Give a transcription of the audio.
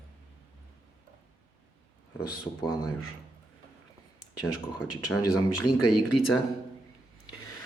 Rozsupłana już. Ciężko chodzi. Trzeba będzie zamówić linkę i iglicę.